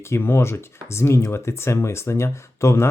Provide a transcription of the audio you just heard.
Які можуть змінювати це мислення, то в нас.